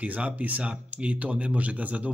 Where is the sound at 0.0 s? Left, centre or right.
Right.